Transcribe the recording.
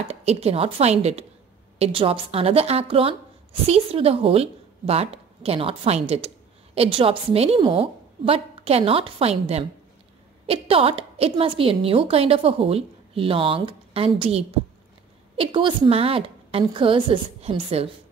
It cannot find it. It drops another acorn, sees through the hole, but cannot find it. It drops many more, but cannot find them. It thought it must be a new kind of a hole, long and deep. It goes mad and curses himself.